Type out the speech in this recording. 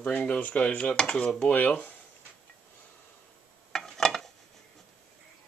Bring those guys up to a boil.